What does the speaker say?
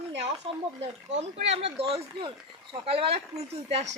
নেওয়া সম্ভব নয়। কম করে আমরা 10 জন সকালবেলা ফুল তুলতে আসি।